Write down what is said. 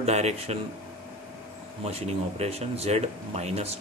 Direction machining operation Z minus.